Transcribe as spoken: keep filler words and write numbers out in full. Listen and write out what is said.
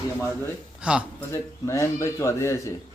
અમારા જોડે. હા. પછી એક નયનભાઈ ચૌધરી છે.